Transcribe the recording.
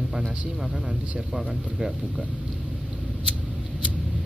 Panasi, maka nanti servo akan bergerak buka.